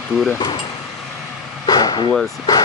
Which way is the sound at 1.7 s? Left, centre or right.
Left.